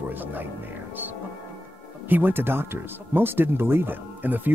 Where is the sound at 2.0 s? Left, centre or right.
Right.